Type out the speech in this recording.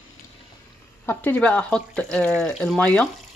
هبتدي بقى أحط المية.